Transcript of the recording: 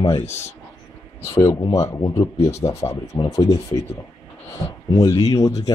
Mas isso foi algum tropeço da fábrica, mas não foi defeito não. Um ali e um outro aqui.